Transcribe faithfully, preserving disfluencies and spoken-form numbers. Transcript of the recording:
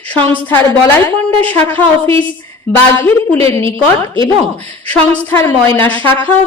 সংস্থার বলাইপন্ডা শাখা অফিস বাঘের পুলের নিকট এবং সংস্থার ময়না শাখা।